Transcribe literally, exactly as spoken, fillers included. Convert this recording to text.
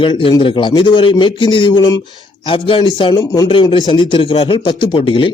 இருந்திருக்கலாம். இதுவரை மேற்கிந்திய தீவுகளும் ஆப்கானிஸ்தானும் ஒன்றை ஒன்றை சந்தித்திருக்கிறார்கள் பத்து போட்டிகளில்.